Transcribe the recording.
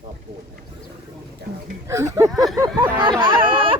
ชอบพูดนะ